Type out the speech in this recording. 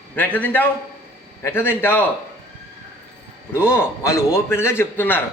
నువ్వు ఎట్ట తింటావు? ఎట్ట తింటావు? ఇప్పుడు వాళ్ళు ఓపెన్గా చెప్తున్నారు.